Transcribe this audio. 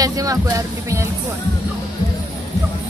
Lazima arudi penye alikuwa.